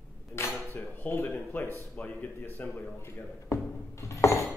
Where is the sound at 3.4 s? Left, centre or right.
Left.